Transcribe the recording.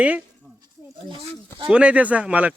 कोण आहे त्याचा मालक?